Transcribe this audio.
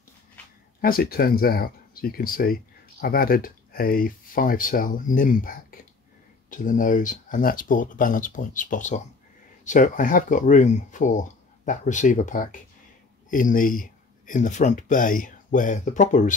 As it turns out, as you can see, I've added a 5-cell NIMPAC to the nose, and that's brought the balance point spot on. So I have got room for that receiver pack in the front bay where the proper